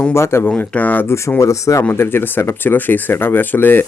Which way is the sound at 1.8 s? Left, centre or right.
Left.